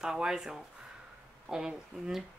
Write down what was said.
Star Wars et on